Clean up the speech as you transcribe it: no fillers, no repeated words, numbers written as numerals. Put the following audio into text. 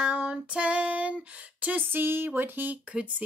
Mountain to see what he could see.